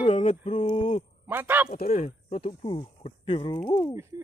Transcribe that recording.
Banget, bro. Mantap. Ada deh, produk bu, gede, bro.